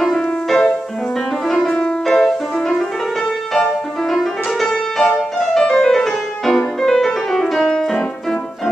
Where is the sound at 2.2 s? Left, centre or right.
Centre.